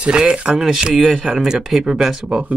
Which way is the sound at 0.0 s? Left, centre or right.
Right.